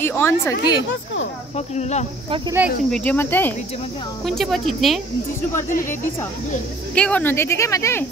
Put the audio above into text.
अन छ कि? पक्रिनु ल। पर्खिल एकछिन, भिडियो मात्रै। कुन चाहिँ पो थिच्ने? थिच्नु पर्दैन, रेडी छ। के गर्नु, त्यतिकै मात्रै?